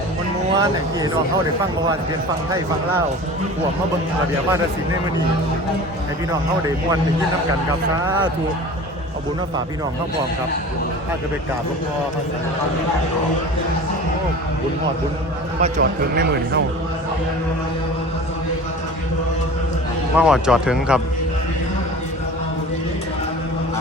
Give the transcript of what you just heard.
ม่วนๆให้พี่น้องเฮาได้ฟัง บ่ว่าสิเป็นฝั่งไทยฝั่งลาว ร่วมมาเบิ่งระเบียบวาทะศิลป์ในมื้อนี้ ให้พี่น้องเฮาได้ม่วนได้ยินนำกันครับ สาธุ เอาบุญมาฝากพี่น้องเฮาพร้อมครับ พากันไปกราบหลวงพ่อพระสังฆ โอ้ บุญฮอดบุญมาจอดถึงในมื้อนี้เฮา มาฮอดจอดถึงครับ